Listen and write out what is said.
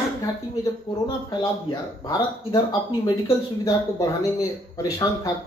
घाटी में जब कोरोना फैला दिया, भारत इधर अपनी मेडिकल सुविधा को बढ़ाने में परेशान था।